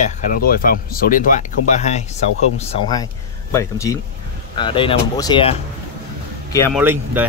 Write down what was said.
Khả năng tôi Hải Phòng, số điện thoại 032 6062 789. Đây là một mẫu xe Kia Morning đời.